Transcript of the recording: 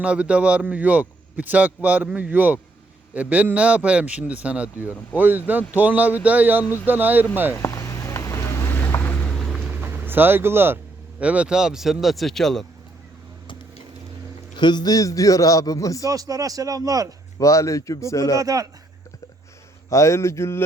Tornavida var mı? Yok. Bıçak var mı? Yok. E ben ne yapayım şimdi sana diyorum. O yüzden tornavidayı yalnızdan ayırmayın. Saygılar. Evet abi, sen de çekelim. Hızlıyız diyor abimiz. Dostlara selamlar. Ve aleyküm selam. Kubuda'dan. Hayırlı günler.